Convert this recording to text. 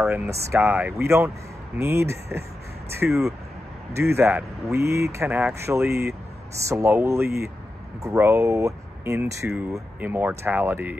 in the sky. We don't need to do that. We can actually slowly grow into immortality.